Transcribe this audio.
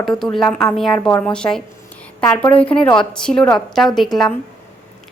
Photo তুললাম আমি আর বরমশাই। তারপরে ওইখানে রথ ছিল, রথটাও দেখলাম।